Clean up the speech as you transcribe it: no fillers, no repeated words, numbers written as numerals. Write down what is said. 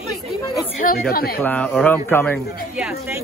It's homecoming. We got the clown, or homecoming. Yeah, thank